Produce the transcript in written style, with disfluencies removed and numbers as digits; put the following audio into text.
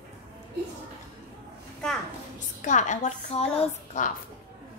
Scarf. Scarf. And what color scarf?